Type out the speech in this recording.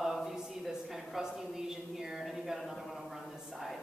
You see this kind of crusty lesion here, and you've got another one over on this side.